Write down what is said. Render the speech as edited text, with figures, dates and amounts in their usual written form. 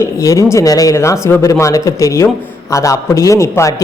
எரிஞ்ச நிலையில தான் சிவபெருமானுக்கு தெரியும். அதை அப்படியே நிப்பாட்டி.